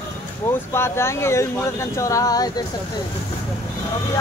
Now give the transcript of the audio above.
वो उस पार जाएंगे। यही मूरतगंज चौराहा है, देख सकते हैं। अभी।